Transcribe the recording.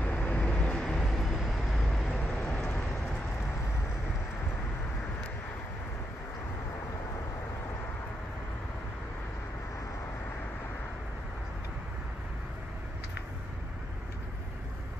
(no speech)